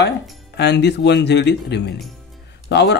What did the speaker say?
Y and this 1 Z is remaining. So our